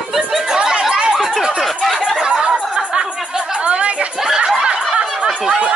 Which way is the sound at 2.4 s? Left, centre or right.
Right.